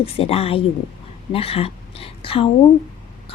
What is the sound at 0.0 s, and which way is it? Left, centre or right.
A woman's voice, centre.